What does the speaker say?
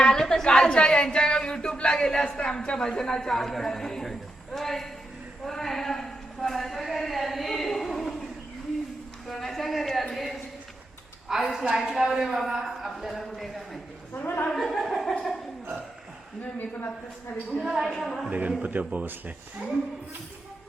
कालच्या यांच्या युट्यूबला गेल्या असता आमच्या भजनाच्या आरत्या. ओय, ओ मॅडम, कोणाच्या घरी आली? कोणाच्या घरी आली? आयुष, लाईट लाव रे बाबा. आपल्याला कुठे काय माहिती नाही, मी पण आत्ताच खाली. इकडे गणपती बाप्पा बसले.